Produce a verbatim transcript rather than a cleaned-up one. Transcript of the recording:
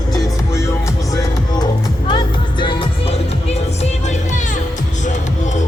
Свою музику. А то підспівуйте!